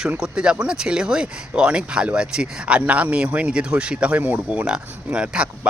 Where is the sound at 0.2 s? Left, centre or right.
Centre.